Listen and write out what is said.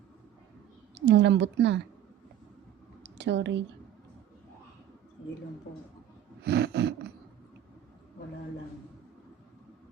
Ang lambot na. Sorry. Hindi lang po. Wala lang.